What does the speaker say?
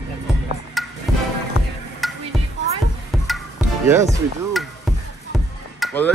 We need oil? Yes, we do. Well,